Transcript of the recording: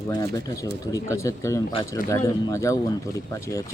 અહીંયા બેઠા છે. થોડીક કસરત કરીને પાછળ ગાર્ડનમાં જવું અને થોડીક પાછી.